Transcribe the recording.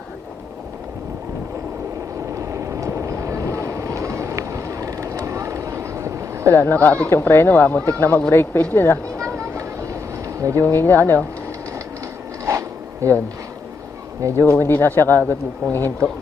Wala nang kapit yung preno ah. Muntik na mag-brake pad yun ah. Medyo hindi na ano. Ayun. Medyo hindi na siya kagad pumihinto.